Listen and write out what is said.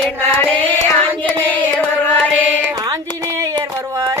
என்றாலே ஆஞ்சநேயர் வருவாரே. ஆஞ்சநேயர் வருவாரே.